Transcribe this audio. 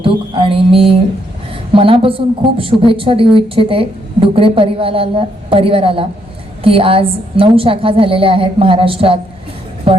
कौतुक आणि मी मनापासून खूप शुभेच्छा देऊ इच्छिते डुकरे परिवाराला की आज 9 शाखा झालेल्या आहेत महाराष्ट्रात. पण.